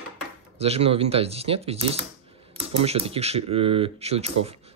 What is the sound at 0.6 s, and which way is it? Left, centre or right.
Speech, centre.